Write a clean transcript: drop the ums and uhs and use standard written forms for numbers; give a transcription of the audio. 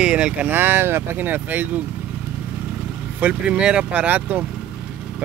En el canal, en la página de Facebook. Fue el primer aparato.